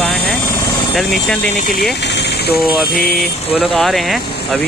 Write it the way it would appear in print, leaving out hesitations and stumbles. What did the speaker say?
आए हैं डलमिशन देने के लिए, तो अभी वो लोग आ रहे हैं। अभी।